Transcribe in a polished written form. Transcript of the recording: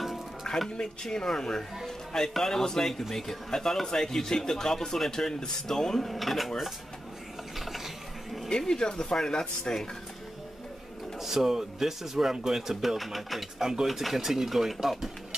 How do you make chain armor? I thought it was like you could make it. I thought it was like you take the cobblestone and turn it into stone. Didn't work. If you just have to find it, that's stink. So this is where I'm going to build my things. I'm going to continue going up.